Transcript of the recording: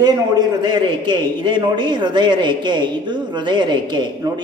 ಇದೇ ನೋಡಿ ಹೃದಯ ರೇಖೆ, ಇದೇ ನೋಡಿ ಹೃದಯ ರೇಖೆ, ಇದು ಹೃದಯ ರೇಖೆ ನೋಡಿ.